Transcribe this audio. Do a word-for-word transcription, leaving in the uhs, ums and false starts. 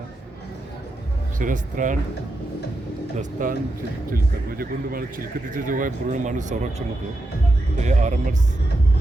शिरस्त्राण, दस्तान, chill चिलखत म्हणजे कोण तुम्हाला चिलखतीचे जो काय पूर्ण माणूस संरक्षण होतो, ते आर्मर्स.